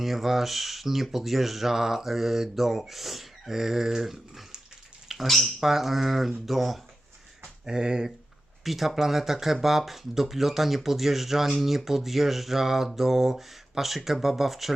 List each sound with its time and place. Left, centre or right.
0.0 s speech: centre
5.0 s a sound: centre
5.5 s speech: centre
7.6 s speech: centre
8.6 s speech: centre